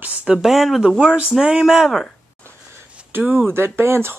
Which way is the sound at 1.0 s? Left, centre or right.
Centre.